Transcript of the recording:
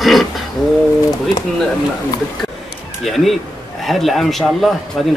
وبغيت نذكر يعني هذا العام ان شاء الله غادي.